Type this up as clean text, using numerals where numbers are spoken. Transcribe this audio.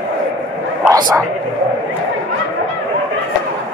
Awesome.